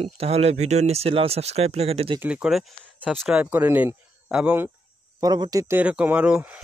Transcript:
তাহলে ভিডিওর নিচে লাল সাবস্ক্রাইব লেখাটিতে ক্লিক করে সাবস্ক্রাইব করে নিন এবং পরবর্তীতে এরকম আরও।